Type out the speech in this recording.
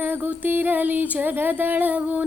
ನಗುತ್ತಿರಲಿ ಜಗದಳವು.